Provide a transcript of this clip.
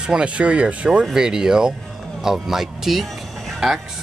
Just want to show you a short video of my Teak X.